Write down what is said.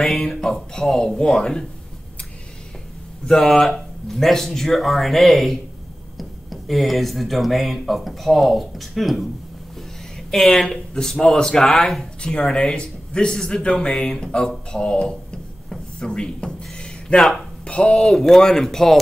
Domain of Pol1. The messenger RNA is the domain of Pol2. And the smallest guy, tRNAs, this is the domain of Pol3. Now, Pol1 and Pol